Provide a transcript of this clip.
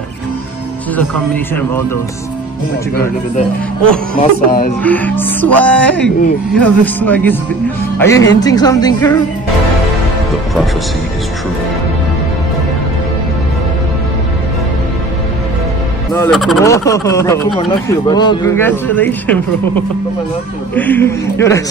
This is a combination of all those. Oh my God, look at that. Oh. My size. Swag! You have the swag. Are you hinting something, Curve? The prophecy is true. No, like, bro, put my nephew, bro. Whoa, congratulations, bro. Put my nephew, bro. Yo, that's